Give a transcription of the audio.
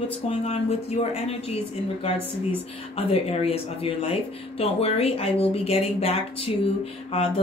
What's going on with your energies in regards to these other areas of your life. Don't worry, I will be getting back to the